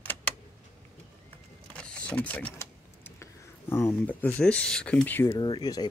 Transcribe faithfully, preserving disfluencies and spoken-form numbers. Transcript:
Something. Um, but this computer is a